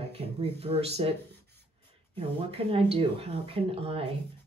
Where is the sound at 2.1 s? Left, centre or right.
Right.